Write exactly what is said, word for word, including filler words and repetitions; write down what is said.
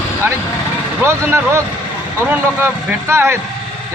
आणि रोज ना रोज तरुण लोक भेटत आहेत.